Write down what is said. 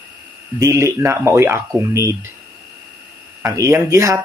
Dili na maoy akong need. Ang iyang gihatag.